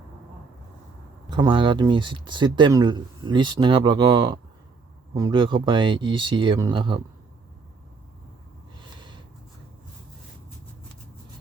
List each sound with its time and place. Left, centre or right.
1.3 s speech: centre